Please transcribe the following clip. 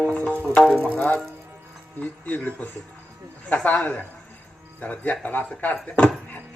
असं सोडतोय महाराज, ही वेगळी पद्धत. कसा आणल्या त्याला देठाला असं काढते.